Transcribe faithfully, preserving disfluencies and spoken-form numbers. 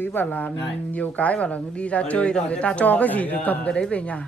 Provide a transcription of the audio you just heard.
Bảo là nhiều cái bảo là đi ra chơi là người ta cho cái gì thì cầm cái đấy về nhà.